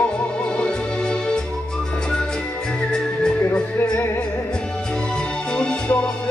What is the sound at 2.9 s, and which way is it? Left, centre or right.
Music, centre.